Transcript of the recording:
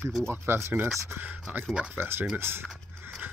People walk faster than this. I can walk faster than this.